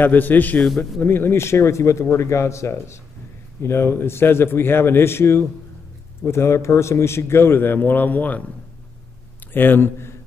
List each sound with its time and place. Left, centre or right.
0.0 s a man's voice: left
0.7 s speech: centre
1.0 s a man's voice: left
9.5 s a man's voice: left